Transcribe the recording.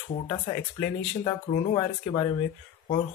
छोटा सा एक्सप्लेनेशन था कोरोना वायरस के बारे में और।